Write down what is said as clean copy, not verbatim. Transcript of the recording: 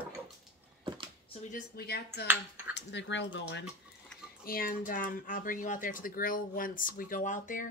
So we got the grill going, and I'll bring you out there to the grill once we go out there.